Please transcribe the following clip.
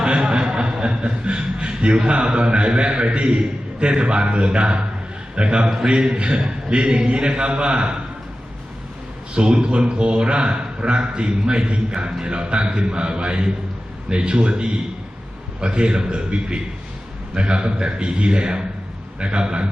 หิวข้าวตอนไหนแวะไปที่เทศบาลเมืองได้ นะครับเรียนอย่างนี้นะครับว่า ศูนย์คนโคราชรักจริงไม่ทิ้งกันเนี่ยเราตั้งขึ้นมาไว้ ในช่วงที่ ประเทศเราเกิดวิกฤต นะครับ ตั้งแต่ปีที่แล้ว นะครับหลัง